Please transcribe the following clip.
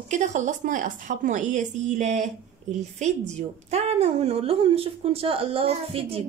كده خلصنا يا أصحابنا إيه يا سيلة الفيديو بتاعنا، ونقول لهم نشوفكم ان شاء الله في فيديو.